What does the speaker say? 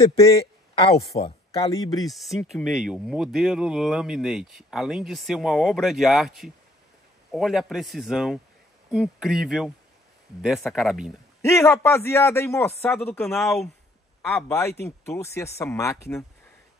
CP Alpha, calibre 5,5, modelo Laminate. Além de ser uma obra de arte, olha a precisão incrível dessa carabina. E rapaziada e moçada do canal, a Baiten trouxe essa máquina.